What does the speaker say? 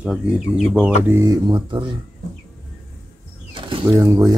Lagi dibawa di motor, goyang-goyang.